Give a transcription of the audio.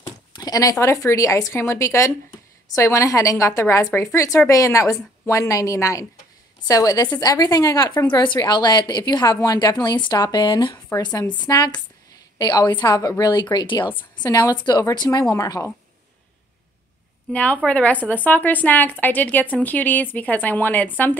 And I thought a fruity ice cream would be good. So I went ahead and got the raspberry fruit sorbet, and that was $1.99. So this is everything I got from Grocery Outlet. If you have one, definitely stop in for some snacks. They always have really great deals. So now let's go over to my Walmart haul. Now for the rest of the soccer snacks, I did get some Cuties because I wanted something.